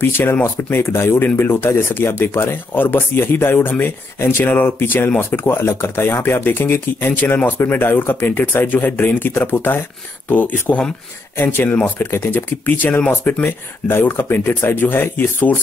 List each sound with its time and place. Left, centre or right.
0.0 s speech: left